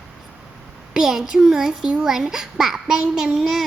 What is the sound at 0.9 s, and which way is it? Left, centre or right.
A child's voice, centre.